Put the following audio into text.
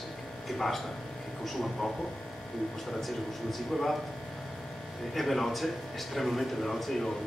che basta, che consuma poco, quindi può stare acceso, consuma 5 watt, è veloce, estremamente veloce. Io